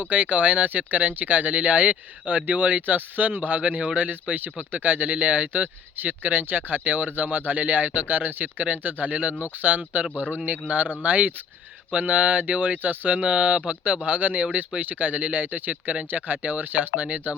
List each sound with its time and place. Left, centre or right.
0.0 s speech: right
9.0 s speech: right
13.1 s speech: right
15.7 s speech: right
16.1 s speech: right